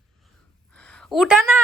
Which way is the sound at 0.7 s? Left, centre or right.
Centre.